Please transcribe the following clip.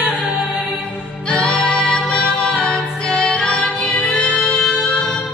I have my heart set on you.